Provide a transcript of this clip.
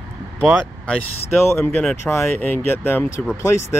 But I still am gonna try and get them to replace this.